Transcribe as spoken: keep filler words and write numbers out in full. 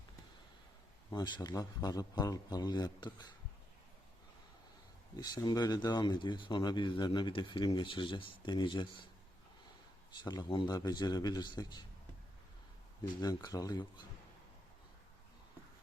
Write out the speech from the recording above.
Maşallah farı parıl parıl yaptık. İşlem böyle devam ediyor. Sonra bir üzerine bir de film geçireceğiz. Deneyeceğiz. İnşallah onu da becerebilirsek bizden kralı yok.